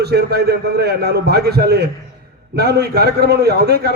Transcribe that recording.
ಸೇರ್ತಾ ಇದೆ ಅಂತಂದ್ರೆ ನಾನು ಭಾಗ್ಯಶಾಲಿ. ನಾನು ಈ ಕಾರ್ಯಕ್ರಮವನ್ನು ಯಾವುದೇ ಕಾರಣ.